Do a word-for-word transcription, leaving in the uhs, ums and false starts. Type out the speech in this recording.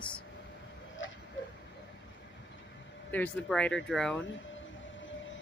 There's the brighter drone.